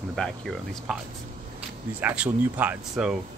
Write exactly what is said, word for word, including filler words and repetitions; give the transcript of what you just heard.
In the back here on these pods, these actual new pods. So.